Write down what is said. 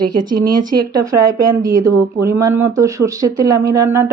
রেখেছি। নিয়েছি একটা ফ্রাই প্যান, দিয়ে দেবো পরিমাণ মতো সর্ষের তেল। আমি রান্নাটা